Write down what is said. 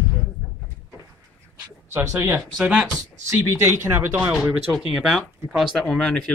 So that's CBD cannabidiol we were talking about. You can pass that one round if you